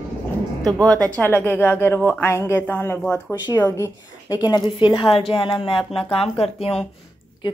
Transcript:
तो बहुत अच्छा लगेगा अगर वो आएंगे तो हमें बहुत खुशी होगी। लेकिन अभी फ़िलहाल जो है ना मैं अपना काम करती हूँ।